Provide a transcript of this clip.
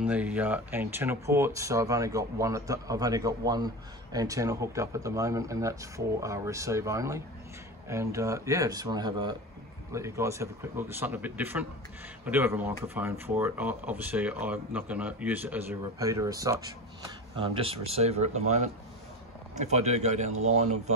The antenna port, so I've only got one antenna hooked up at the moment, and that's for receive only. And yeah, I just want to let you guys have a quick look at something a bit different. I do have a microphone for it. Obviously, I'm not going to use it as a repeater as such, just a receiver at the moment. If I do go down the line of